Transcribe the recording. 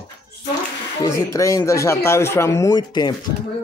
Esse trem ainda já estava isso há muito tempo.